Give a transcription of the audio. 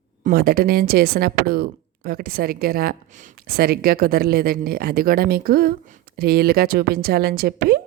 మొదట నేను చేసినప్పుడు ఒకటి సరిగ్గా కుదరలేదండి. అది కూడా మీకు రియల్గా చూపించాలని చెప్పి.